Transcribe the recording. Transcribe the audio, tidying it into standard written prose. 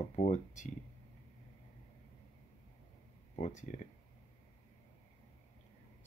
Potier.